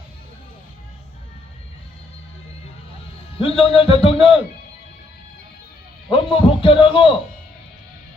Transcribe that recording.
윤석열 대통령 업무 복귀하라고.